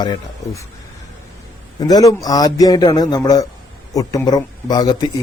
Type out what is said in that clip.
പറയട്ടെ. എന്തായാലും ആദ്യമായിട്ടാണ് നമ്മുടെ ഒട്ടുംപുറം ഭാഗത്ത്